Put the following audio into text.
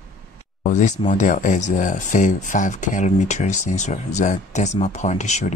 So this model is a 5 kilometer sensor. The decimal point should